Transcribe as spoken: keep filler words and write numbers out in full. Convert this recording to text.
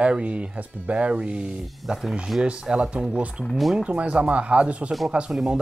Raspberry da Tangiers, ela tem um gosto muito mais amarrado e se você colocasse um limão.